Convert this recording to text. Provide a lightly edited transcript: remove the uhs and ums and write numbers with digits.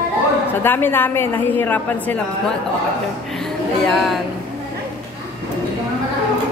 Sa dami namin, nahihirapan sila kumuha ng order. Ayan.